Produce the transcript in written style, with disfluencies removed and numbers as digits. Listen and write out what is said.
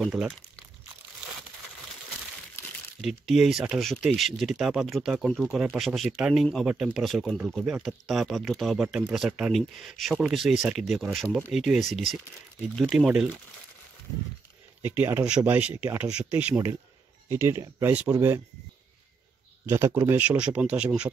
Controller. এটি TH 1823, যেটি তাপ আর্দ্রতা কন্ট্রোল করার পাশাপাশি turning over temperature control করবে, অর্থাৎ তাপ আর্দ্রতা over temperature turning সকল কিছু এই সার্কিট দিয়ে করা সম্ভব। এইটিও এসিডিসি। এই দুটি মডেল, একটি 1822, একটি 1823 মডেল। এটির প্রাইস পড়বে যথাক্রমে 1650 এবং